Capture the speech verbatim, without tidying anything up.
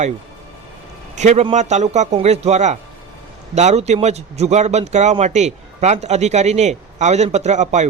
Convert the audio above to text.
ખેડબ્રહ્મા તાલુકા કોંગ્રેસ દ્વારા દારૂ તેમજ જુગાર બંધ કરાવવા માટે પ્રાંત અધિકારીને આવેદનપત્ર અપાયું.